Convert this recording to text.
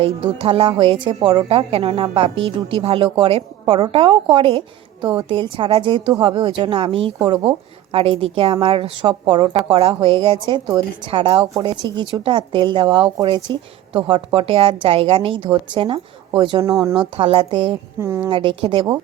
এই দুথালা হয়েছে পরোটা, কেননা বাপি রুটি ভালো করে, পরোটাও করে, তো তেল ছাড়া যেহেতু হবে ওই জন্য আমিই করব। আর এদিকে আমার সব পরোটা করা হয়ে গেছে, তেল ছাড়াও করেছি কিছুটা, আর তেল দেওয়াও করেছি। তো হটপটে আর জায়গা নেই, ধরছে না, ওই জন্য অন্য থালাতে রেখে দেবো।